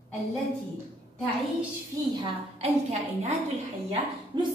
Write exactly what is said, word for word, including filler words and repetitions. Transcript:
التي تعيش فيها الكائنات الحية.